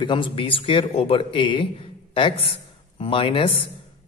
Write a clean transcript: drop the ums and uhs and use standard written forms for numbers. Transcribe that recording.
Becomes b square over a x minus.